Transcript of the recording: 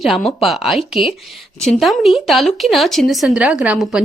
ರಾಮಪ್ಪ ಆಯ್ಕೆ. ಚಿಂತಾಮಣಿ ತಾಲೂಕಿನ ಚಿನ್ನಸಂದ್ರ ಗ್ರಾಮ.